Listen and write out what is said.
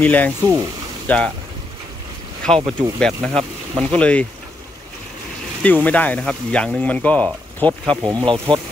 มีแรงสู้จะ เข้าประจุแบตนะครับ มันก็เลย ติ้วไม่ได้นะครับ อีกอย่างหนึ่งมันก็ทดครับผมเราทด